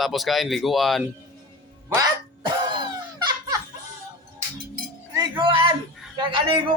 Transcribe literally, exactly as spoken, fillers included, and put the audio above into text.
Tapos kain, liguan. What? Liguan! Kakaligo.